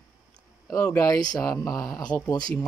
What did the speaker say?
Hello guys, ako po si